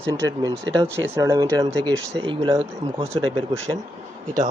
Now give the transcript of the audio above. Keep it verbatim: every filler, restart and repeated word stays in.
Concentrate means, এটা হচ্ছে synonym antonym থেকে এসেছে। এইগুলো মুখস্থ টাইপের কোশ্চেন এটা।